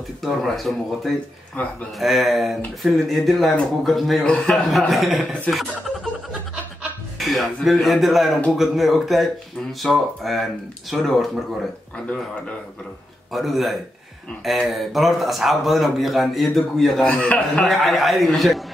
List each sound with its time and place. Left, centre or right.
0.2 s speech: centre
1.6 s speech: centre
2.0 s speech: centre
4.2 s speech: centre
4.7 s speech: centre
5.5 s chuckle: centre
7.2 s speech: centre
13.3 s speech: centre
17.6 s speech: centre